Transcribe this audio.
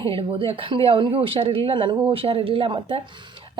ಹೇಳ್ಬೋದು. ಯಾಕಂದರೆ ಅವನಿಗೂ ಹುಷಾರಿರಲಿಲ್ಲ, ನನಗೂ ಹುಷಾರಿರಲಿಲ್ಲ. ಮತ್ತು.